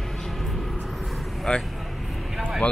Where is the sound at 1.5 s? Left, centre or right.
Centre.